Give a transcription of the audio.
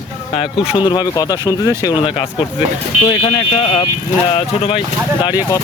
খুব সুন্দরভাবে কথা শুনতেছে, সে অনুযায়ী কাজ করতেছে। তো এখানে একটা ছোট ভাই দাঁড়িয়ে কথা।